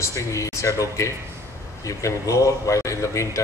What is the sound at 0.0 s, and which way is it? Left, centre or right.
A man's voice, left.